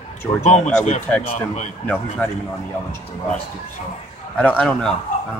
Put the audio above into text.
George, I would text him. No, he's not even on the eligible roster. So I don't know.